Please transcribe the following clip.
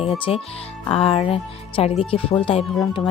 গেছে আর চারিদিকে ফুল, তাই ভাবলাম তোমার।